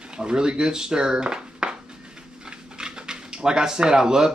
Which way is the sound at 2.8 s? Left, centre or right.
Centre.